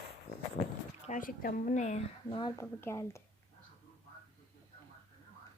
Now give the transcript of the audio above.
Gerçekten bu ne ya? Noel Baba geldi.